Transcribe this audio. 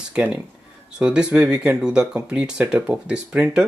Scanning. So this way we can do the complete setup of this printer.